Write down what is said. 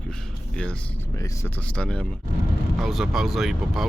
Już jest miejsce, to staniemy. Pauza, pauza i po pauzie.